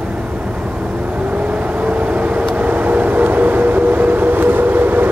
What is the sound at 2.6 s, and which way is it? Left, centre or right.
Vehicle, right.